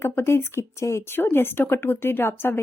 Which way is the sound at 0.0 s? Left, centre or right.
Left.